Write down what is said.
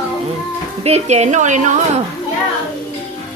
Biết chế nó đi nó.